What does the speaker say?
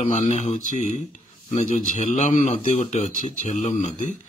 ମାନେ ହେଉଛି ମାନେ ଯୋଉ ଝେଲମ ନଦୀ ଗୋଟେ ଅଛି, ଝେଲମ ନଦୀ।